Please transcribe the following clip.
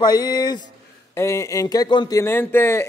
País, en qué continente